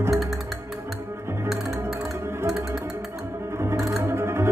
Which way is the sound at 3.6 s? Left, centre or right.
Right.